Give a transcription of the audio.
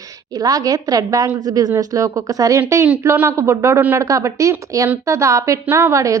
ఇలాగే thread bangles బిజినెస్లో ఒక్కొక్కసారి అంటే ఇంట్లో నాకు బుడ్డోడు ఉన్నాడు కాబట్టి ఎంత దాపెట్టినా వాడు.